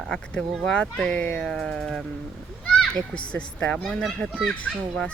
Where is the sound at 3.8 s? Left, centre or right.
Centre.